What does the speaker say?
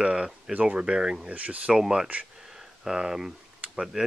is overbearing. It's just so much. But